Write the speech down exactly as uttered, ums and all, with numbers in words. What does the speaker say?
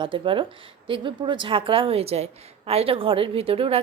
লাগাতে পারো, দেখবে পুরো ঝাঁকড়া হয়ে যায়। আর এটা ঘরের ভিতরেও।